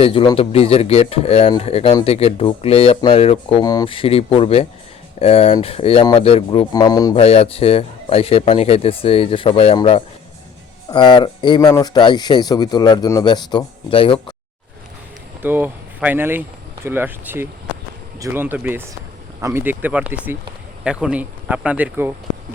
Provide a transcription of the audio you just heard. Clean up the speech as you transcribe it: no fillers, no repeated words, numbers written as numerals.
এই ঝুলন্ত ব্রিজের গেট, অ্যান্ড এখান থেকে ঢুকলেই আপনার এরকম সিঁড়ি পড়বে। অ্যান্ড এই আমাদের গ্রুপ, মামুন ভাই আছে, আইসে পানি খাইতেছে, এই যে সবাই আমরা। আর এই মানুষটা আইসে ছবি তোলার জন্য ব্যস্ত। যাই হোক, তো ফাইনালি চলে আসছি ঝুলন্ত ব্রিজ। আমি দেখতে পারতেছি এখনই, আপনাদেরকেও।